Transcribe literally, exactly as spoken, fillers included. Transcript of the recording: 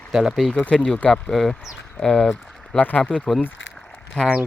แต่ละปีก็ขึ้นอยู่กับเอ่อเอ่อราคาพืชผล ทาง